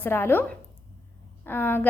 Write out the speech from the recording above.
సంవత్సరాలు.